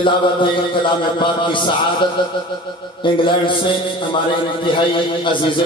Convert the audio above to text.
तिलावत कलाम पाक की सआदत इंग्लैंड से हमारे इंतहाई अजीज़।